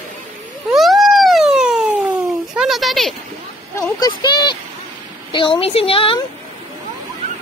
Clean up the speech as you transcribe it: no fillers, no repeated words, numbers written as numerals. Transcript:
Wow, seronok tak, adik? Tengok muka sikit. Tengok Umi senyum.